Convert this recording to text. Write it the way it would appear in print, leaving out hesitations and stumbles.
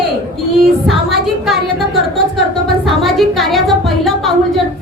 की सामाजिक कार्य तर करतोच करतो, पण सामाजिक कार्याचं पहिलं पाऊल जर